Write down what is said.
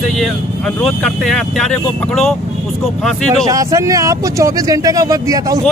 ये अनुरोध करते हैं, हत्यारे को पकड़ो, उसको फांसी दो। प्रशासन ने आपको 24 घंटे का वक्त दिया था।